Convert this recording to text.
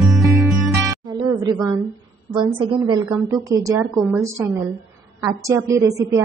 Hello everyone, once again welcome to KJR Komal's channel. आजची आपली recipe.